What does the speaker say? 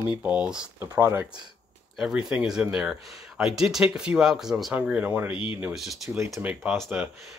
Meatballs, the product, everything is in there. I did take a few out because I was hungry and I wanted to eat, and it was just too late to make pasta.